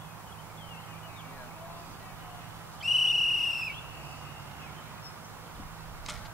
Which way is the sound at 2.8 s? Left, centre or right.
Centre.